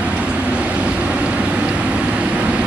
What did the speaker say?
(no speech)